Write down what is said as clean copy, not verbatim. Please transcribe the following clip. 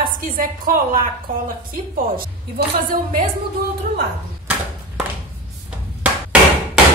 Se quiser colar, cola aqui, pode. E vou fazer o mesmo do outro lado.